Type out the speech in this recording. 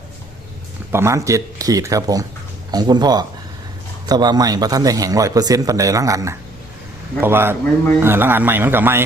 ประมาณ7 ขีดครับผม ของคุณพ่อ ถ้าว่าใหม่ประทันได้แห้ง100%ปานใดลังอันนะ เพราะว่า ไม่ ลังอันใหม่มันก็ไหม้